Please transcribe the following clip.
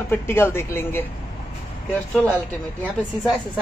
Practical देख लेंगे। Castrol ultimate, यहाँ पे शीशा है, शीशा।